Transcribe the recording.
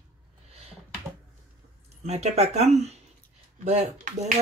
மற்ற பக்கம்.